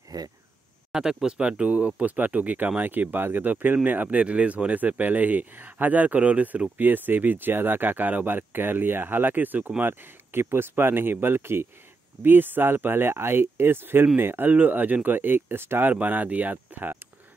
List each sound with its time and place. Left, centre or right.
0.1 s speech: right
0.9 s speech: centre; by 15.9 s right
15.9 s speech: right